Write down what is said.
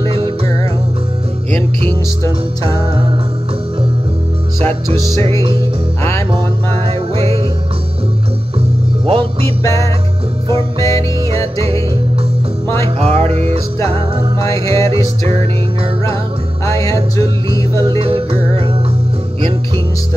Little girl in Kingston Town. Sad to say, I'm on my way. Won't be back for many a day. My heart is down, my head is turning around. I had to leave a little girl in Kingston.